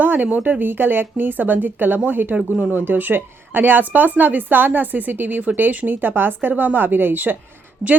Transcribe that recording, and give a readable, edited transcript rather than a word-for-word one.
અને motor vehicle એક્ટની સંબંધિત કલમો હેઠળ ગુનો નોંધ્યો છે અને આસપાસના વિસ્તારના સીસીટીવી ફૂટેજની તપાસ કરવામાં આવી રહી છે. જે